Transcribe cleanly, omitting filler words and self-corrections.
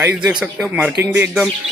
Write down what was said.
Size देख सकते हो, मार्किंग भी एकदम।